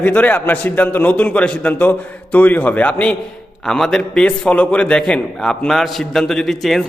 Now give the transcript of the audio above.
ভিতরে আপনার সিদ্ধান্ত, নতুন করে সিদ্ধান্ত তৈরি হবে। আপনি আমাদের পেজ ফলো করে দেখেন, আপনার সিদ্ধান্ত যদি চেঞ্জ।